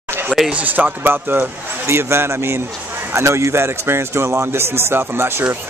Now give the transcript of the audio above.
Ladies, just talk about the event. I mean, I know you've had experience doing long distance stuff. I'm not sure if